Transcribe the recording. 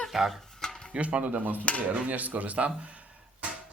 Tak. Już panu demonstruję, również skorzystam.